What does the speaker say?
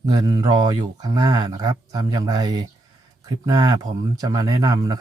เงินรออยู่ข้างหน้านะครับทำอย่างไร คลิปหน้าผมจะมาแนะนำนะ